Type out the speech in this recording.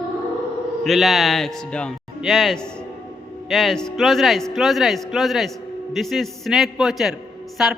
Relax down. Yes. Yes. Close eyes, close eyes, close eyes. This is snake posture.